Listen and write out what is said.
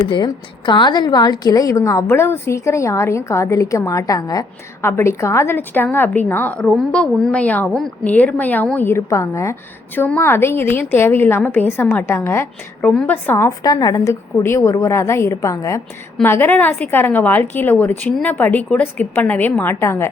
காதல் வாழ்க்கையில் இவங்க அவ்வளவு சீக்கிரம் யாரையும் காதலிக்க மாட்டாங்க. அப்படி காதலிச்சிட்டாங்க அப்படின்னா ரொம்ப உண்மையாகவும் நேர்மையாகவும் இருப்பாங்க. சும்மா அதையும் இதையும் தேவையில்லாமல் பேச மாட்டாங்க. ரொம்ப சாஃப்டாக நடந்துக்கக்கூடிய ஒருவராக தான் இருப்பாங்க. மகர ராசிக்காரங்க வாழ்க்கையில் ஒரு சின்ன படி கூட ஸ்கிப் பண்ணவே மாட்டாங்க.